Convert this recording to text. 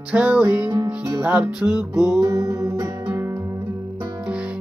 Tell him he'll have to go.